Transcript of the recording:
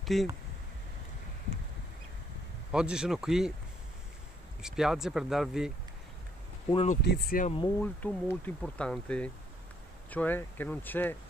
Tutti. Oggi sono qui in spiaggia per darvi una notizia molto molto importante, cioè che non c'è